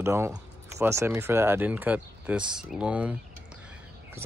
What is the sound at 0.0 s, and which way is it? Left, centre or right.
Speech, centre.